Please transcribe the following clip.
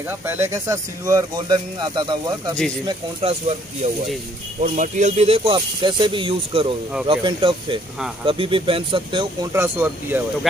पहले कैसा silver golden आता था वर्क, अभी इसमें कॉन्ट्रास्ट वर्क किया हुआ है। और मटेरियल भी देखो आप कैसे भी यूज करो, rough and tough है, कभी भी पहन सकते हो, कॉन्ट्रास्ट वर्क दिया हुआ है। तो।